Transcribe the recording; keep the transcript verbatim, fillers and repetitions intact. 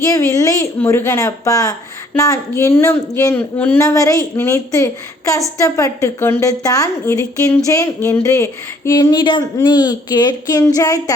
செய்யவில்லை முருகனப்பா. நான் இன்னும் என் உன்னவரை நினைத்து கஷ்டப்பட்டு கொண்டு தான் இருக்கின்றேன் என்று என்னிடம் நீ கேட்கின்றாய்.